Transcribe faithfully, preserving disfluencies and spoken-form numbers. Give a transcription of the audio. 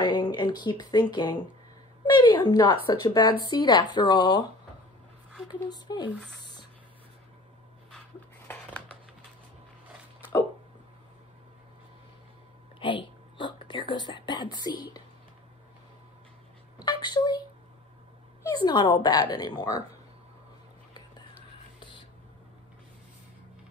And keep thinking, maybe I'm not such a bad seed after all. Look at his face. Oh, hey, look, there goes that bad seed. Actually, he's not all bad anymore. Look at that.